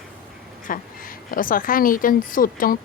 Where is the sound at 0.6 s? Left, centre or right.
Left.